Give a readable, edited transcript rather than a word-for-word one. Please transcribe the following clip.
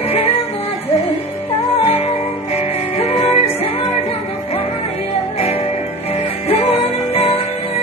The words are on the fire. The one.